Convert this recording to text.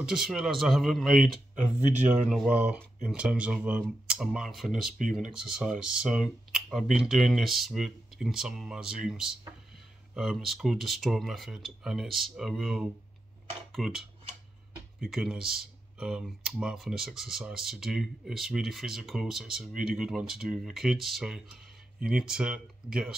I just realised I haven't made a video in a while in terms of a mindfulness breathing exercise. So I've been doing this in some of my Zooms. It's called the Straw Method, and it's a real good beginner's mindfulness exercise to do. It's really physical, so it's a really good one to do with your kids. So you need to get a